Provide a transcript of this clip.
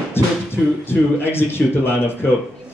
took to execute the line of code.